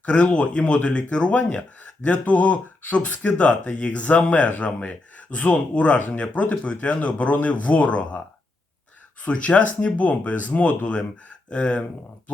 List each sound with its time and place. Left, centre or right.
0.0 s speech: left
9.2 s speech: left